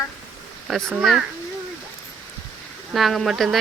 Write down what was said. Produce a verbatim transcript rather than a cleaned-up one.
பசங்க. நாங்கள் மட்டும்தான்.